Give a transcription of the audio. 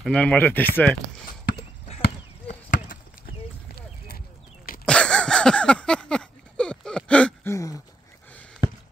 And then what did they say? They just start doing the.